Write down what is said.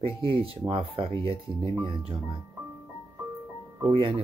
به هیچ موفقیتی نمی‌انجامد. او یعنی.